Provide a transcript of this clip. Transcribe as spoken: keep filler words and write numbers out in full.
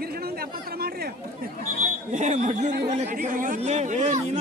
ಎಪ್ಪತ್ತರ ಮಾಡ್ರಿ.